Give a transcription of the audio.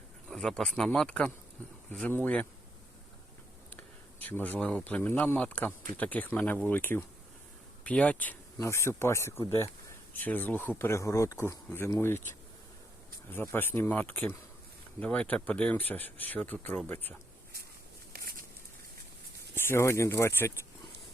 Запасна матка зимує. Чи, можливо, племінна матка. І таких в мене вуликів 5 на всю пасіку, де через глуху перегородку зимують запасні матки. Давайте подивимося, що тут робиться. Сьогодні 20.